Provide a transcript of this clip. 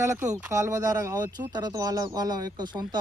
కాలువ ద్వారా కావచ్చు, తర్వాత వాళ్ళ వాళ్ళ యొక్క సొంత.